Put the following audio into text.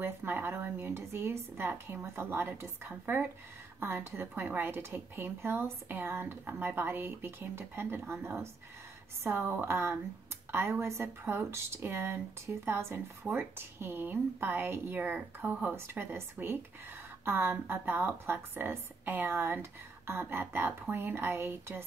With my autoimmune disease, that came with a lot of discomfort to the point where I had to take pain pills, and my body became dependent on those. So I was approached in 2014 by your co-host for this week about Plexus, and at that point I just